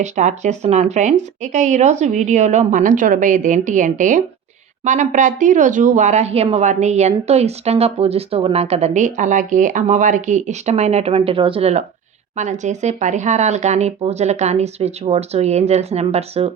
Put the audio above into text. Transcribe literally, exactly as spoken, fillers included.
Start చేస్తున్నాను friends. ఇక ఈరోజు వీడియోలో మనం చూడబోయేది ఏంటి అంటే, మనం ప్రతిరోజు వారాహి అమ్మవారిని ఎంతో ఇష్టంగా పూజిస్తూ ఉన్నాం కదండి. అలాగే అమ్మవారికి ఇష్టమైనటువంటి రోజులలో మనం చేసే పరిహారాలు కానీ, పూజలు కానీ, switch boards, angels numbers.